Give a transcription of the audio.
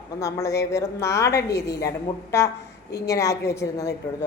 അപ്പം നമ്മളിതേ വെറും നാടൻ രീതിയിലാണ് മുട്ട ഇങ്ങനെ ആക്കി വെച്ചിരുന്നത് ഇട്ട് കൊടുത്തു.